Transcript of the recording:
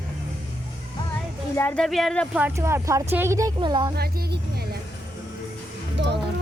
İleride bir yerde parti var. Partiye gidelim mi lan? Partiye gitmeyelim. Tamam.